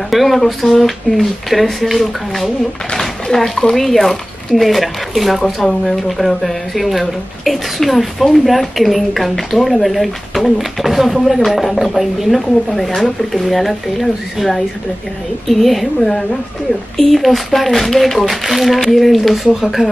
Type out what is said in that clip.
Creo que me ha costado 3 euros cada uno. La escobilla negra y me ha costado 1 euro, creo que sí, 1 euro. Esta es una alfombra que me encantó, la verdad, el tono. Es una alfombra que vale tanto para invierno como para verano, porque mira la tela, no sé si la vais a apreciar ahí. Y 10 euros nada más, tío. Y dos pares de cortinas, vienen dos hojas cada